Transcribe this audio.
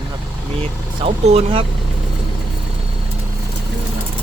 ครับ มีเสาปูนครับ